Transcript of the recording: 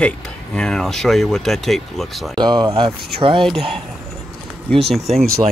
Tape, and I'll show you what that tape looks like. So I've tried using things like